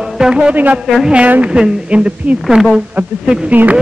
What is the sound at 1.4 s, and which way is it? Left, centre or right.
Speech, right.